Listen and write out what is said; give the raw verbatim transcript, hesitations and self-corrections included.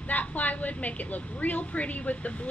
That plywood, make it look real pretty with the blue.